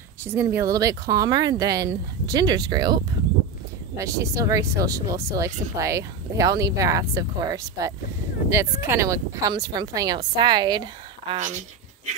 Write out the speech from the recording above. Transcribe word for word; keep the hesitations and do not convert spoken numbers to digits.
She's gonna be a little bit calmer than Ginger's group, but she's still very sociable, still likes to play. They all need baths, of course, but that's kind of what comes from playing outside. Um,